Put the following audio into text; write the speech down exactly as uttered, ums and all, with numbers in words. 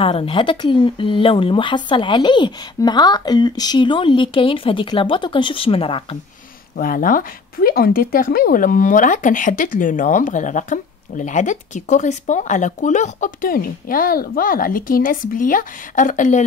هذاك اللون المحصل عليه مع شي لون اللي كاين في هذيك la boîte وكنشوفش من رقم. Voilà. Puis on détermine، ولا موراها كنحدد le nombre، الرقم ولا العدد، qui correspond à la couleur obtenue. يا voilà، اللي كيناسب ليا.